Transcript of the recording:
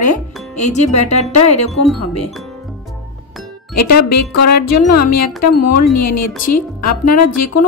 এই যে ব্যাটারটা এরকম হবে। এটা বেক করার জন্য আমি একটা মোল্ড নিয়ে নিচ্ছি। আপনারা যে কোনো